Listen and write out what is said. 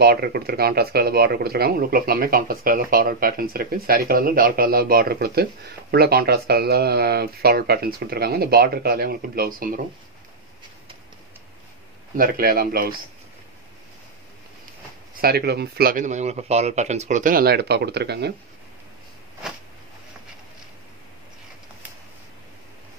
Border கொடுத்துருக்காங்க, contrast கலரில் border கொடுத்துருக்காங்க. உள்ளுக்குள்ள ஃபுல்லாமே கான்ட்ராஸ்ட் கலரில் ஃப்ளாரல் பேட்டர்ன்ஸ் இருக்குது. சாரி கலரில் டார்க் கலரில் பார்டர் கொடுத்து உள்ள கான்ட்ராஸ்ட் கலரில் ஃப்ளாரல் பேட்டர்ன்ஸ் கொடுத்துருக்காங்க. இந்த பார்டர் கலர்லேயே உங்களுக்கு ப்ளவுஸ் வந்துடும். இந்த இருக்குல்லையா தான் ப்ளவுஸ். சாரிக்குள்ள ஃபுல்லாகவே இந்த மாதிரி உங்களுக்கு ஃப்ளாரல் பேட்டர்ன்ஸ் கொடுத்து நல்லா எடுப்பாக கொடுத்துருக்காங்க.